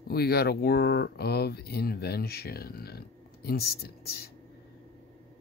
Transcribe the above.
We got a Whir of Invention. Instant.